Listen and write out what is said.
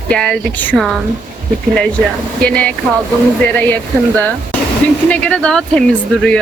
Geldik şu an bir plaja. Gene kaldığımız yere yakındı. Dünküne göre daha temiz duruyor.